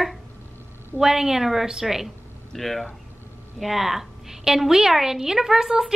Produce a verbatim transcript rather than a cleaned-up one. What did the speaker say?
Wedding anniversary. Yeah. Yeah. And we are in Universal